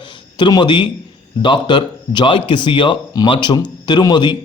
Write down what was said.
திருமதி doctor Joy கிசியா மற்றும் திருமதி.